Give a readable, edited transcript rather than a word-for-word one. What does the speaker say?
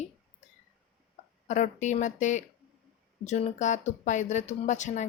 ರೊಟ್ಟಿ ಮತ್ತು ಜುನ್ಕ ತುಪ್ಪ ಇದ್ದರೆ ತುಂಬ ಚೆನ್ನಾಗಿ.